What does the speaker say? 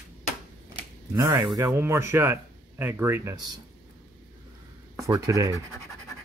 All right, we got one more shot at greatness for today.